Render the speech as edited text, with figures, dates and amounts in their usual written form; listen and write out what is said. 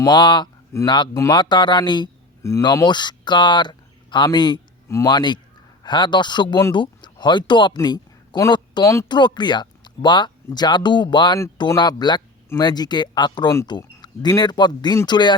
মা নাগমাতা রানী নমস্কার, আমি মানিক। হ্যাঁ দর্শক বন্ধু, হয়তো আপনি কোনো তন্ত্রক্রিয়া বা জাদু বান টোনা ব্ল্যাক ম্যাজিকে আক্রান্ত, দিনের পর দিন চলে।